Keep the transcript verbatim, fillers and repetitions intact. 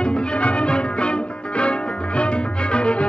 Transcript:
(no speech)